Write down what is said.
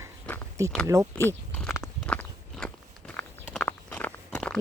ติดลบอีก